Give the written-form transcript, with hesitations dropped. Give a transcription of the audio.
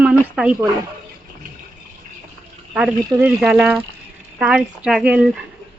মানুষ তাই বলে, তার ভেতরের জ্বালা, তার স্ট্রাগল।